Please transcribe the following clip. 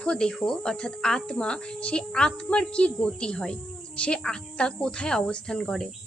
দেহ অর্থাৎ আত্মা, সেই আত্মার কি গতি হয়, সে আত্মা কোথায় অবস্থান করে।